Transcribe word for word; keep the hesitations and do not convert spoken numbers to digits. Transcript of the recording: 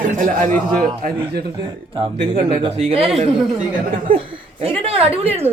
അല്ല, അനീഷ് അനീഷേട്ടന്റെ ഇതൊക്കെ കണ്ടായിരുന്നോ? സ്വീകരണം കണ്ടായിരുന്നോ? സ്വീകരണം അടിപൊളിയായിരുന്നു.